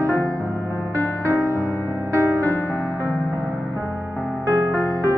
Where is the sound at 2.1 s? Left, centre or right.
Right.